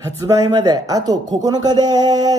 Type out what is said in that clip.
発売まであと9日です。